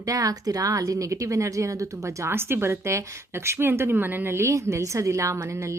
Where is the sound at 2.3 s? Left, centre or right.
Right.